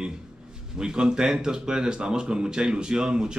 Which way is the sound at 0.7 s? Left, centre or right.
Centre.